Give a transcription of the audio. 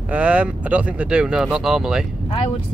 I don't think they do, no, not normally. I would.